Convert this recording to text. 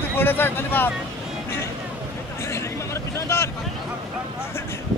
পড়ে যায় তাহলে বাদ।